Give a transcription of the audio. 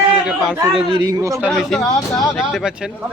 থেকে 500 KG ring roaster machine দেখতে পাচ্ছেন।